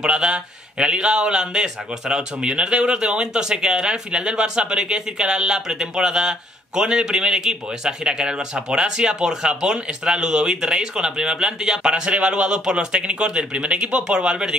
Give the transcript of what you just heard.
Temporada en la liga holandesa. Costará 8 millones de euros. De momento se quedará al final del Barça, pero hay que decir que hará la pretemporada con el primer equipo. Esa gira que hará el Barça por Asia, por Japón, estará Ludovic Reis con la primera plantilla para ser evaluado por los técnicos del primer equipo, por Valverde.